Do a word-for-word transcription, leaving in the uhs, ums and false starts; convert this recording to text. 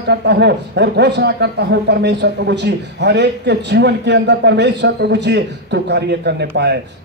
करता हूँ और घोषणा करता हूँ परमेश्वर प्रभु जी, हर एक के जीवन के अंदर परमेश्वर प्रभु जी तू कार्य करने पाए।